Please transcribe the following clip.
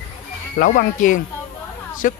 Lẩu băng chuyền, sức.